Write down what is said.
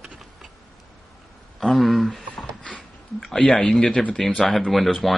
Yeah, you can get different themes. I have the Windows 1.